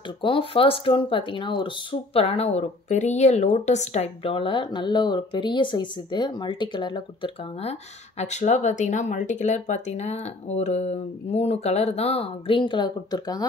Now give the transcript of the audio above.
இருக்கும். First one பார்த்தீங்கன்னா ஒரு சூப்பரான ஒரு பெரிய lotus type dollar, நல்ல ஒரு பெரிய சைஸ் இது. மல்டி கலரில் கொடுத்துருக்காங்க. ஆக்சுவலாக பார்த்தீங்கன்னா மல்டி கலர் பார்த்தீங்கன்னா ஒரு 3 கலர் தான் க்ரீன் கலர் கொடுத்துருக்காங்க.